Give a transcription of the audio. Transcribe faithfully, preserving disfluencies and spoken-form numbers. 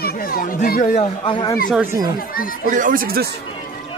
Divya, yeah, I, I'm searching her. Okay, Abhishek, just.